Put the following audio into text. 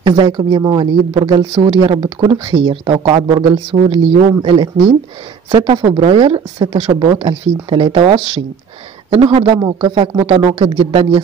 ازيكم يا مواليد برج الثور؟ يا رب تكونوا بخير. توقعات برج الثور ليوم الاثنين 6 فبراير 6 شباط 2023. النهارده موقفك متناقض جدا يا.